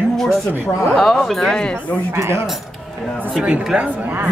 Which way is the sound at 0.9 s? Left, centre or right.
Centre.